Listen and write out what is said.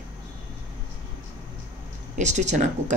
ಎಷ್ಟು ಚೆನ್ನಾಗಿ ಕುಕ್.